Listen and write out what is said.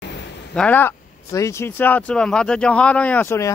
来了，1174号资本发车将花东阳树林。